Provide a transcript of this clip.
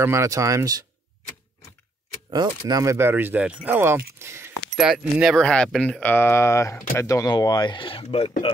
Amount of times. Oh, now my battery's dead. Oh, well, that never happened. I don't know why, but.